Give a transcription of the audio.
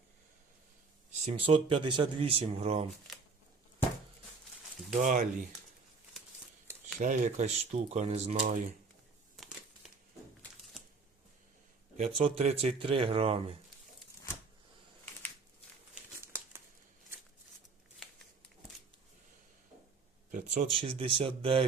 758 грам. Далі. Ще якась штука, не знаю. 533 грами. 569.